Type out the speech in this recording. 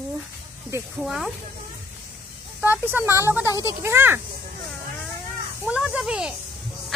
দেখুৱাওঁ। তই পিছত মাৰ লগত আহি থাকিবি হা, মোৰ লগত যাবি।